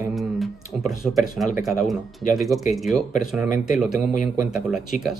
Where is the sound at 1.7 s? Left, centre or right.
Centre.